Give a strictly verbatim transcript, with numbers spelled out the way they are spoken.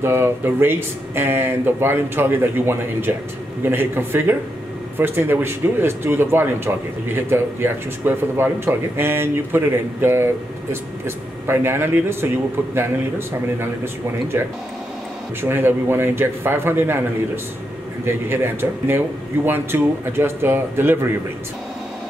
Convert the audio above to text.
The, the rates and the volume target that you wanna inject. You're gonna hit configure. First thing that we should do is do the volume target. You hit the, the actual square for the volume target and you put it in. The it's, it's by nanoliters, so you will put nanoliters, how many nanoliters you wanna inject. We're showing here that we wanna inject five hundred nanoliters, and then you hit enter. And then you want to adjust the delivery rate.